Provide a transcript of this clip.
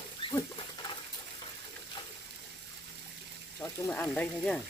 Ui. Cho chúng mày ăn đây thôi nhá.